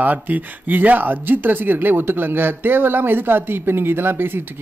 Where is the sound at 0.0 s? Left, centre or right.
Right.